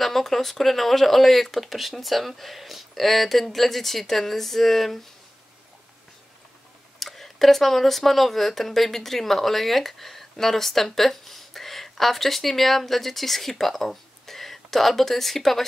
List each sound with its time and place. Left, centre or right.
0.0 s speech: centre
7.0 s speech: centre